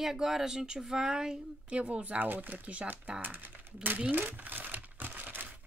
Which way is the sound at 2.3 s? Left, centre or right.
Right.